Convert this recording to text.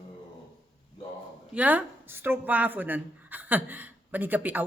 Ja, stroopwafel นั่น บัดนี้ก็ไปเอา